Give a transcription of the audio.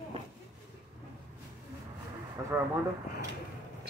That's right, Armando.